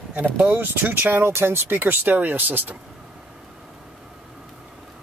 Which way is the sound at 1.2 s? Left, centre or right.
Right.